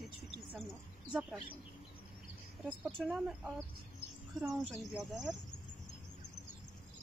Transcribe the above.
Ćwiczyć ze mną. Zapraszam. Rozpoczynamy od krążeń bioder.